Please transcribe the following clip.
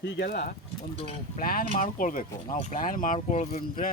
ಹೀಗೆಲ್ಲ ಒಂದು ಪ್ಲ್ಯಾನ್ ಮಾಡ್ಕೊಳ್ಬೇಕು. ನಾವು ಪ್ಲ್ಯಾನ್ ಮಾಡ್ಕೊಳ್ಬೇಕಂದ್ರೆ.